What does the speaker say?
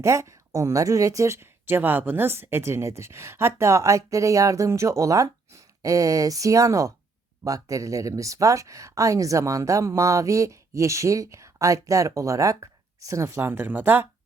De onlar üretir. Cevabınız Edirne'dir. Hatta alglere yardımcı olan siyano bakterilerimiz var. Aynı zamanda mavi, yeşil algler olarak sınıflandırmada.